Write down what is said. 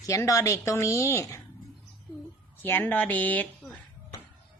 เขียนดอเด็กตรงนี้ เขียนดอเด็ก